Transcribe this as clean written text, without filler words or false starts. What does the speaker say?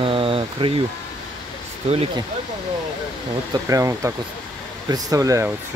На краю столики. Вот прям вот так вот представляю, вот.